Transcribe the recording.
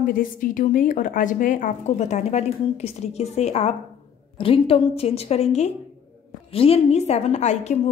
मेरे इस वीडियो में। और आज मैं आपको बताने वाली हूँ किस तरीके से आप रिंगटोन चेंज करेंगे Realme 7i के।